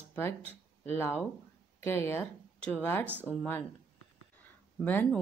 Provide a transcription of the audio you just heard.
Respect, love, care towards women. When